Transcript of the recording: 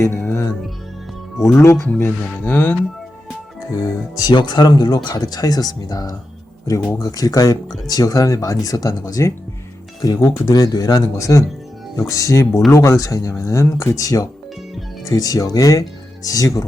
는 뭘로 분비했냐면은 그 지역 사람들로 가득 차 있었습니다. 그리고 그 길가에 지역 사람들이 많이 있었다는 거지. 그리고 그들의 뇌라는 것은 역시 뭘로 가득 차 있냐면은 그 지역의 지식으로.